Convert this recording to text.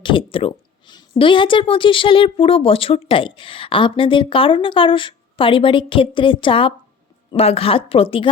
ক্ষেত্র। 2025 সালের পুরো বছরটাই আপনাদের কারো না কারো পারিবারিক ক্ষেত্রে চাপ বা ঘাত প্রতিঘাত।